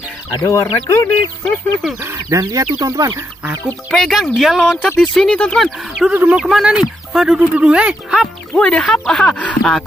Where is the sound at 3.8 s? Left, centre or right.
Centre.